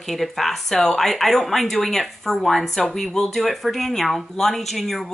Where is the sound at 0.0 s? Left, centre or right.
Centre.